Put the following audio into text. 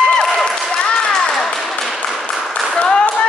Good job. So much.